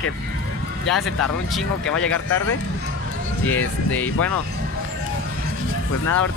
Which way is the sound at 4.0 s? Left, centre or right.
Centre.